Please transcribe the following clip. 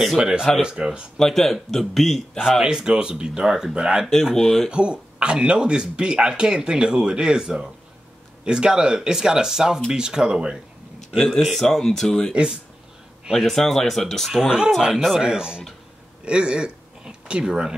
Put it Space Ghost. Like that, the beat. How Space Ghost would be darker, but it would. Who I know this beat. I can't think of who it is though. It's got a South Beach colorway. It's something to it. It's like it sounds like it's a distorted type sound. Keep it running.